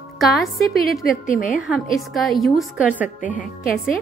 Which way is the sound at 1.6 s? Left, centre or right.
Centre.